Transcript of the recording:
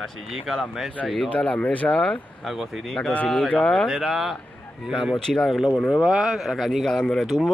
La sillica, las mesas. Sillita, la mesa, la cocinica, la cafetera, la mochila del globo nueva, la cañica dándole tumbo.